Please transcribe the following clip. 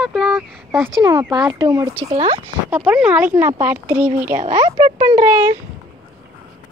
பார்க்கலாம். ஃபஸ்ட்டு நம்ம பார்ட் 2 முடிச்சுக்கலாம். அப்புறம் நாளைக்கு நான் பார்ட் 3 வீடியோவை அப்லோட் பண்ணுறேன்.